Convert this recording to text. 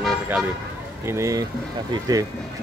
Sekali. Ini Car Free Day.